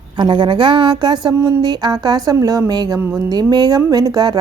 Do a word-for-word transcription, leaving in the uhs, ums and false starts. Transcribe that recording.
అనగనగా ఆకాశం ఉంది, ఆకాశంలో మేఘం ఉంది, మేఘం వెనుక.